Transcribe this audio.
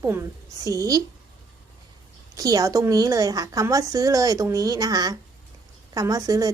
ปุ่มสี เขียวตรงนี้เลยค่ะคำว่าซื้อเลยตรงนี้นะคะ คำว่าซื้อเลย